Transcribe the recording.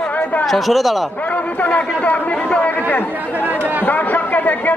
সরে দাঁড়া। দর্শককে দেখিয়ে।